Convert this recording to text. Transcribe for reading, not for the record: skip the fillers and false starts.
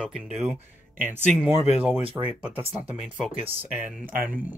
Can do. And seeing more of it is always great, but that's not the main focus. And I'm